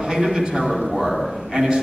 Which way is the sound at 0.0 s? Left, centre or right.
Centre.